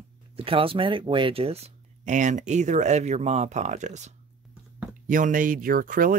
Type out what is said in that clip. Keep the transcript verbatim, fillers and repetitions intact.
the cosmetic wedges, and either of your Mod Podges. You'll need your acrylic.